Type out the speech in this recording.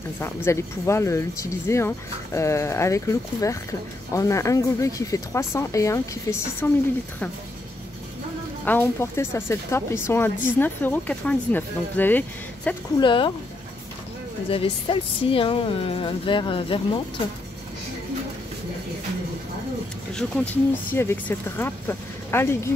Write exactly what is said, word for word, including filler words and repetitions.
Comme ça, vous allez pouvoir l'utiliser, hein, euh, avec le couvercle. On a un gobelet qui fait trois cents et un qui fait six cents millilitres. À emporter, ça c'est le top. Ils sont à dix-neuf euros quatre-vingt-dix-neuf. Donc vous avez cette couleur. Vous avez celle-ci, hein, euh, vert, vert menthe. Je continue ici avec cette râpe à légumes.